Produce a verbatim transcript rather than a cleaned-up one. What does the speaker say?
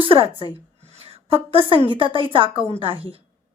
दुसराच आहे, फक्त संगीताताईचं अकाउंट आहे.